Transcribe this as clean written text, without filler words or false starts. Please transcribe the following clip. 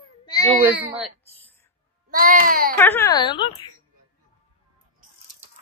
Do as much. Christian, look.